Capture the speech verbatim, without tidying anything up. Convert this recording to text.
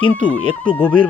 কিন্তু একটু গভীর।